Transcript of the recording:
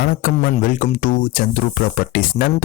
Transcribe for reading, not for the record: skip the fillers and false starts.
வணக்கம் and welcome to Chandru properties. நண்பர்.